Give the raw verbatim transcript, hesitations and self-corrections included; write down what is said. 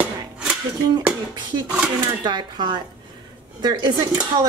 All right, taking a peek in our dye pot, there isn't color.